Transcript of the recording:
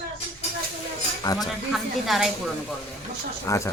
আচ্ছা। মনের খামতি তারাই পূরণ করবে। আচ্ছা।